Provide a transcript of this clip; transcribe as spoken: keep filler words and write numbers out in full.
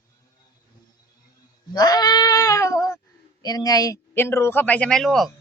ว้าวเป็นไงเป็นรูเข้าไปใช่ไหมลูก?